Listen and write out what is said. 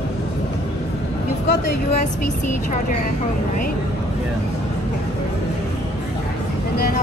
You've got the USB-C charger at home, right? Yeah. And then.